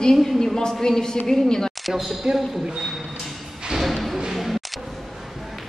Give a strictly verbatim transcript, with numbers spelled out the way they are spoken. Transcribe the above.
День ни в Москве, ни в Сибири не начался первый публичный.